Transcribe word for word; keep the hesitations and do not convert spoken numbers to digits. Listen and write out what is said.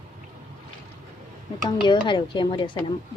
ไม่ต้องเยอะค่ะเดี๋ยวเค็มเพราะเดี๋ยวใส่น้ำ